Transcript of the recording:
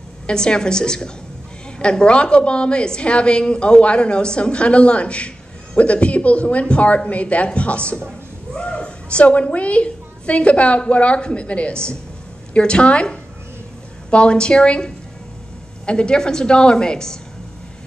and San Francisco. And Barack Obama is having, oh, I don't know, some kind of lunch with the people who in part made that possible. So when we think about what our commitment is, your time, volunteering, and the difference a dollar makes.